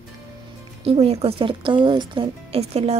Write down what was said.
Y voy a coser todo este lado.